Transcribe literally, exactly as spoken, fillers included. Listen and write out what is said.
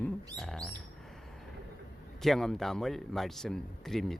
아, 경험담을 말씀드립니다.